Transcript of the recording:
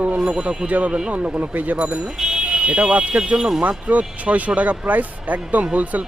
অন্য কোথাও খুঁজে পাবেন না, অন্য কোনো পেজে পাবেন না। এটাও আজকের জন্য মাত্র 600 টাকা প্রাইস, একদম হোলসেল।